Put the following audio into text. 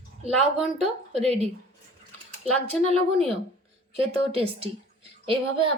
লাউ ঘন্ট রেডি। লাগছে না লোভনীয়? খেতেও টেস্টি। এইভাবে।